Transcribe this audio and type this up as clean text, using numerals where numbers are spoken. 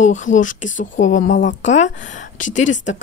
Ложки сухого молока, 4